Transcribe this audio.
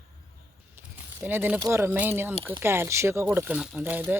പിന്നെ ഇതിന് പുറമെ ഇനി നമുക്ക് കാൽഷ്യമൊക്കെ കൊടുക്കണം. അതായത്